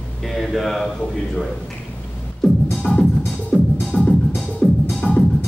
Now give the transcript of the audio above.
And hope you enjoy it.